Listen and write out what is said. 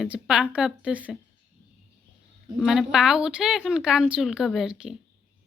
যে পা কাঁপতেছে, মানে পা উঠে এখন কান চুলকাবে আর কি।